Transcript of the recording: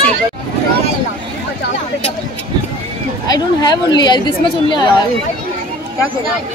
I don't have only this much only I have. क्या करूँ?